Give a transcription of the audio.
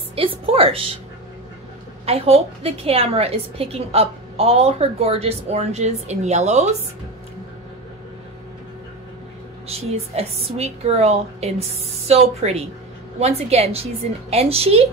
Is Porsche. I hope the camera is picking up all her gorgeous oranges and yellows. She is a sweet girl and so pretty. Once again, she's an Enchi.